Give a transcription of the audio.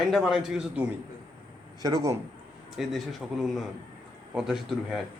আইনটা বানাই ঠিক আছে তুমি, সেরকম এই দেশের সকল উন্নয়ন পদ্মা সেতুর ভ্যাট।